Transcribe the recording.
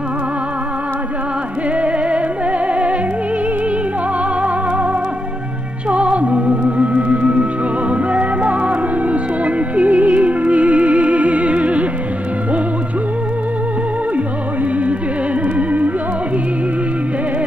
찾아 헤매이나 저눈 저 메마른 손길 오 주여 이제는 여기에.